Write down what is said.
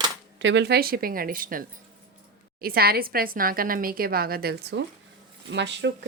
555 shipping additional. ఈ saris price నాకన్నా మీకే బాగా తెలుసు. మష్రూ.